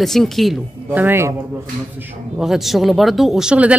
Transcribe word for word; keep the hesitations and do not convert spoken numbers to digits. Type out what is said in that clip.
تلاتين كيلو. تمام. برضه واخد نفس الشغل. واخد الشغل برضو، والشغل ده.